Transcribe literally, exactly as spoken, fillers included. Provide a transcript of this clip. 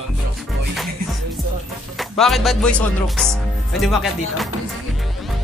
Bakit bad boy Zonrox? Pwede umakyat dito?